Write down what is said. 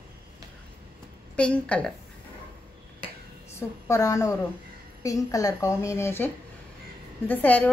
Pink colour, சூப்பரான ஒரு pink colour combination. இந்த சேரீயோட.